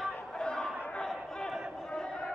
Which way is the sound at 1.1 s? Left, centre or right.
Centre.